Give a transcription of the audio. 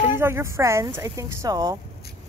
Are these all your friends? I think so.